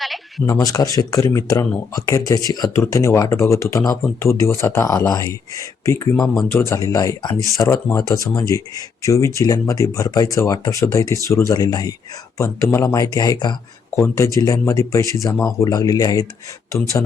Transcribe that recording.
नमस्कार शेतकरी मित्रांनो, अखेर ज्याची आतुरतेने वाट बघत होतो ना आपण, तो दिवस आता आला आहे. पीक विमा मंजूर झालेला आहे आणि सर्वात महत्त्वाचं म्हणजे 24 जिल्ह्यांमध्ये भरपाईचं वाटपसुद्धा इथे सुरू झालेलं आहे. पण तुम्हाला माहिती आहे का कोणत्या जिल्ह्यांमध्ये पैसे जमा होऊ लागलेले आहेत? तुमचं